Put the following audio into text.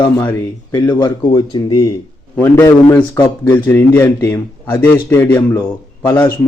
మారి పెళ్లి వరకు వచ్చింది. One day women's cup గెలిచిన ఇండియన్ టీం అదే స్టేడియంలో పలాష్.